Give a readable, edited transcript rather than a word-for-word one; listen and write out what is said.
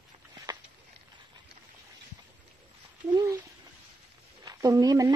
ตรงนี้มัน